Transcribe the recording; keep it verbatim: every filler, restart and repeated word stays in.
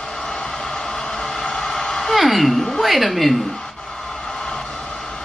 Hmm, wait a minute.